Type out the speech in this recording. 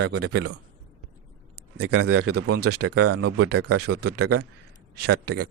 করে পেল। এখানে আছে 150 টাকা, 90 টাকা, 70 টাকা, 60 টাকা।